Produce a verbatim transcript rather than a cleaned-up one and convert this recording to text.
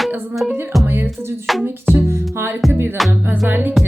Azalabilir ama yaratıcı düşünmek için harika bir dönem. Özellikle.